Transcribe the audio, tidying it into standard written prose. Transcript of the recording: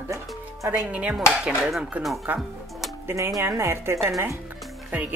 അതെങ്ങനെയാണ് മുറിക്കേണ്ടത് നമുക്ക് നോക്കാം. ഇതിനെ ഞാൻ നേരത്തെ തന്നെ കഴുകി.